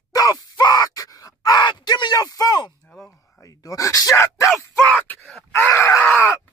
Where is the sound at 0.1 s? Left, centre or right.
Left.